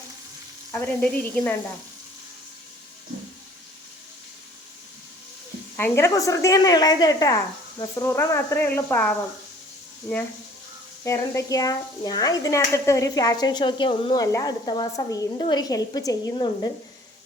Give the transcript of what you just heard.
അവർ രണ്ടുപേരും ഇരിക്കുന്നുണ്ടോ? ഭയങ്കര കുസൃതിയാണ് ഇളയത് കേട്ടാ. മസ്റൂറ മാത്രമേ ഉള്ളൂ പാവം. ഞാൻ വേറെന്തൊക്കെയാ? ഞാൻ ഇതിനകത്തിട്ട് ഒരു ഫാഷൻ ഷോയ്ക്ക് ഒന്നുമല്ല. അടുത്ത മാസം വീണ്ടും ഒരു ഹെൽപ്പ് ചെയ്യുന്നുണ്ട്.